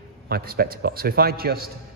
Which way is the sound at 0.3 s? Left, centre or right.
Right.